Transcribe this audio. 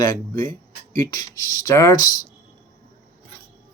লাগবে। It starts.